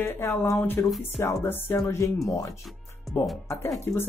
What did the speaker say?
é a launcher oficial da CyanogenMod. Bom, até aqui você